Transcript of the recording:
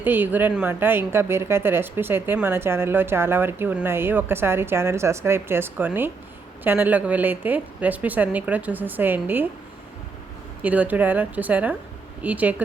అయితే ఇగురు అనమాట. ఇంకా బీరకాయతో రెసిపీస్ అయితే మన ఛానల్లో చాలా వరకు ఉన్నాయి. ఒక్కసారి ఛానల్ సబ్స్క్రైబ్ చేసుకొని ఛానల్లోకి వెళ్ళైతే రెసిపీస్ అన్నీ కూడా చూసేసేయండి. ఇదిగో చూసారా, ఈ చెక్కు.